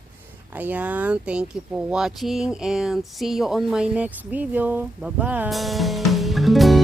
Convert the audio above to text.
Ayan, thank you for watching and see you on my next video. Bye-bye!